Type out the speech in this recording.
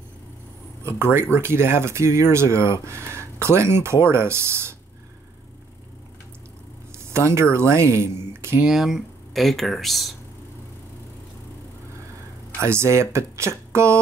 A great rookie to have a few years ago. Clinton Portis. Thunder Lane. Cam Akers. Isiah Pacheco.